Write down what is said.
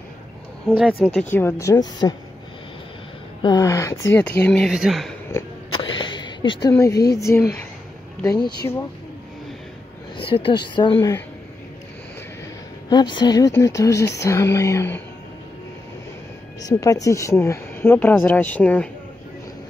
Нравятся мне такие вот джинсы. Цвет я имею в виду. И что мы видим? Да ничего. Все то же самое. Абсолютно то же самое. Симпатичная, но прозрачная.